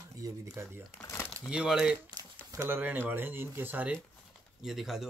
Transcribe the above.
ये भी दिखा दिया। ये वाले कलर रहने वाले हैं जी इनके सारे, ये दिखा दो।